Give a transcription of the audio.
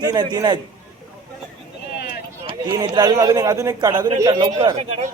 तीन आहेत, तीन आहेत, तीन आहेत. अजून, अजून एक, अजून एक काढ, अजून एक काढ लवकर.